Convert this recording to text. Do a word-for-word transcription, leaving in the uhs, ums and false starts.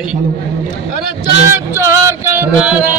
अरे जय जोहार।